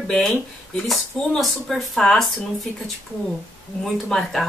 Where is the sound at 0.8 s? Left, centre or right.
Centre.